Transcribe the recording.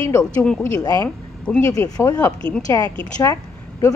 Tiến độ chung của dự án, cũng như việc phối hợp kiểm tra, kiểm soát. Đối.